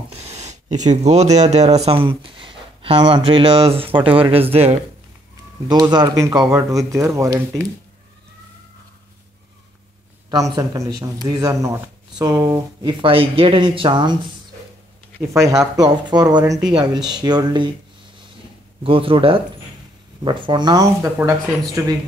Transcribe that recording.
If you go there, there are some hammer drillers, whatever it is there, those are being covered with their warranty terms and conditions. These are not. So if I get any chance, if I have to opt for warranty, I will surely go through that. But for now, the product seems to be